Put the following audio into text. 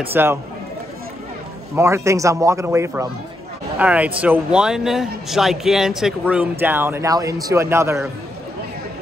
So, more things I'm walking away from. All right, so one gigantic room down and now into another.